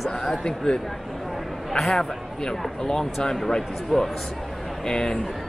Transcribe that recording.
I think that I have, a long time to write these books, and